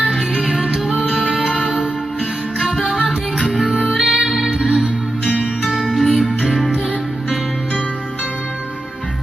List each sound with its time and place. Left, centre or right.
2.7 s music: centre
4.5 s music: right
5.9 s music: centre